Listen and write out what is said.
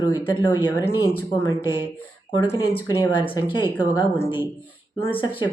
ఇద్దరిలో ఎవరిని ఎంచుకోమంటే కొడుకుని ఎంచుకునే వారి సంఖ్య ఎక్కువగా ఉంది. యూనిసెఫ్.